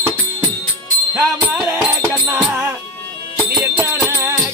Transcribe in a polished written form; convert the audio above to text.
காமார கண்ணா நீ எந்த.